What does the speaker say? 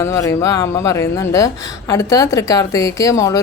എന്ന് പറയുമ്പോൾ അമ്മ പറയുന്നുണ്ട്, അടുത്ത തൃക്കാർത്തികയ്ക്ക് മോളൊരു